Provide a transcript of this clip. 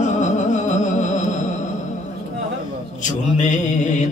चुने।